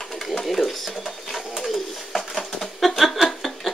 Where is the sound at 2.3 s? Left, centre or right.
Centre.